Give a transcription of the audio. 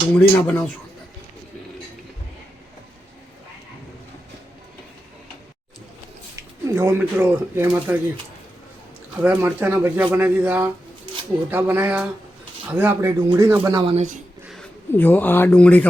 ડુંગળીના બનાવશું. જો મિત્રો, જય માતાજી. હવે મરચાંના ભજીયા બનાવી દીધા, ગોટા બનાવ્યા. હવે આપણે ડુંગળીના બનાવવાના છે. જો આ ડુંગળી.